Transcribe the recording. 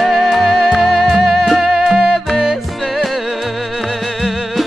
Ser.